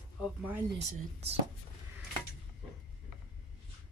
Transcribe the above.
Of my lizards.